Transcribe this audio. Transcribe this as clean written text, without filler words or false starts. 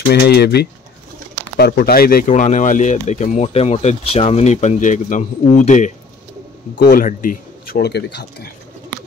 में है ये भी, पर पुटाई दे के उड़ाने वाली है। देखिए मोटे मोटे जामनी पंजे, एकदम ऊदे गोल हड्डी, छोड़ के दिखाते हैं।